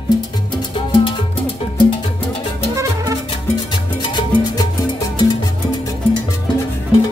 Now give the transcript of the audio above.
(no speech)